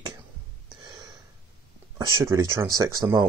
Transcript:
I should really try and sex the malt.